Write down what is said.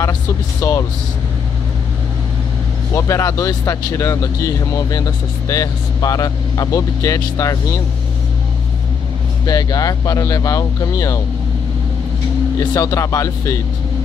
Para subsolos. O operador está tirando aqui, removendo essas terras para a Bobcat estar vindo pegar para levar o caminhão. Esse é o trabalho feito.